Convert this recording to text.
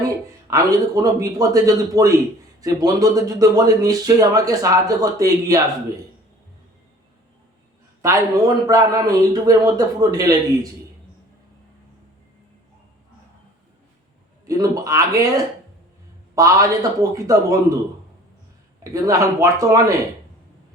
আমি যদি কোনো বিপদে যদি পড়ি, সে বন্ধুদের যদি বলি, নিশ্চয়ই আমাকে সাহায্য করতে এগিয়ে আসবে। তাই মন প্রাণ আমি ইউটিউবের মধ্যে পুরো ঢেলে দিয়েছি। কিন্তু আগে পাওয়া যেত প্রকৃত বন্ধু, কিন্তু এখন বর্তমানে।